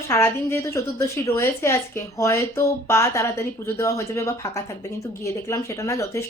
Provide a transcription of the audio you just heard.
সারাদিন যেহেতু চতুর্দশী রয়েছে আজকে, হয়তো বা তাড়াতাড়ি পুজো দেওয়া হয়ে যাবে বা ফাঁকা থাকবে, কিন্তু গিয়ে দেখলাম সেটা না, যথেষ্ট।